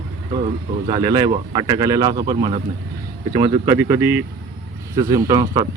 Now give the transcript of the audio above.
झालेला आहे बा, अटॅक आलेला असं पण म्हणत नाही. त्याच्यामध्ये कधी कधी जे सिम्पटम असतात.